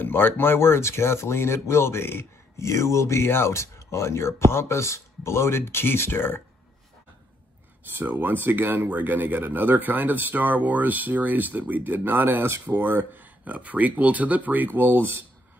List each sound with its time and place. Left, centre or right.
0.0 s speech: left
2.5 s speech: left
7.9 s speech: right
8.8 s speech: right